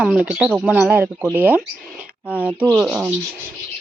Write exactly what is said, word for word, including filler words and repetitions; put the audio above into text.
நம்மக்கிட்ட ரொம்ப நாளாக இருக்கக்கூடிய தூ.